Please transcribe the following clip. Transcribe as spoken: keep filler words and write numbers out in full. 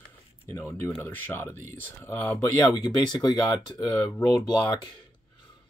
you know, and do another shot of these. Uh, but yeah, we basically got uh, Roadblock.